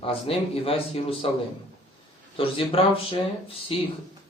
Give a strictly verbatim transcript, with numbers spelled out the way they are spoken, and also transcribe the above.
а з ним і весь Єрусалим. Тож, зібравши всіх